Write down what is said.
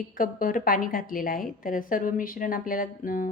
1 कपभर पाणी घातलेलं आहे. तर सर्व मिश्रण आपल्याला.